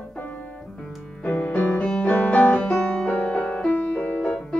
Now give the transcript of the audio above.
(no speech)